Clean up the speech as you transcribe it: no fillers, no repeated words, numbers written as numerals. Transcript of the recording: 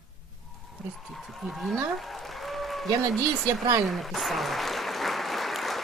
Простите, Ирина. Я надеюсь, я правильно написала.